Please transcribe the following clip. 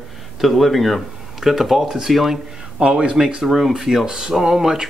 to the living room. Got the vaulted ceiling, always makes the room feel so much